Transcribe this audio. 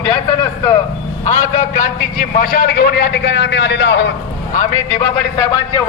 द्यायचं नसतं. आज क्रांतीची मशाल घेऊन या ठिकाणी आम्ही आलेलो आहोत. आम्ही दिबा पाटील साहेबांचे.